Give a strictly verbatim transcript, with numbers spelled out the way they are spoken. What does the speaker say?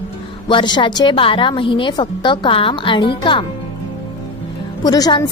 वर्षाचे बारा महिने फक्त काम आणि काम. पुरुषांचे.